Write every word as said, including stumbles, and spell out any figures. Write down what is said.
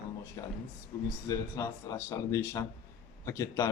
Kanalıma hoş geldiniz. Bugün sizlere transit araçlarla değişen paketler.